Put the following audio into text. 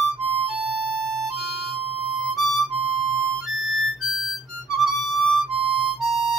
(no speech)